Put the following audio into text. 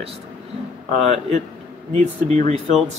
It needs to be refilled.